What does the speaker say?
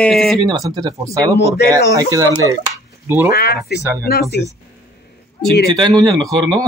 Este sí viene bastante reforzado porque hay que darle duro para que salga. No, entonces, sí. Si traen uñas mejor, ¿no?